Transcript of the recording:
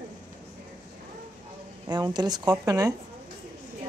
É um telescópio, né?